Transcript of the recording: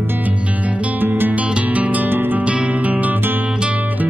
(no speech)